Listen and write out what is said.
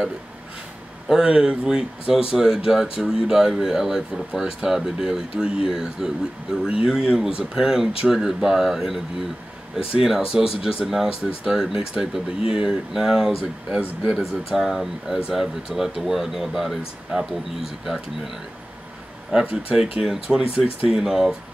Earlier this week, Sosa and Jockson reunited in LA for the first time in nearly 3 years. The reunion was apparently triggered by our interview, and seeing how Sosa just announced his third mixtape of the year, now is as good as a time as ever to let the world know about his Apple Music documentary. After taking 2016 off,